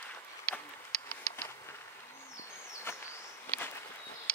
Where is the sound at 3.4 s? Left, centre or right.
Left.